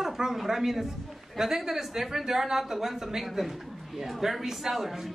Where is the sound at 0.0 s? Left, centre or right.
Centre.